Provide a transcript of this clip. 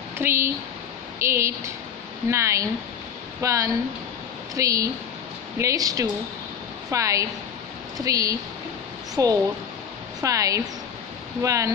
3 8 9 1 3 less 2 5 3 4 5 1.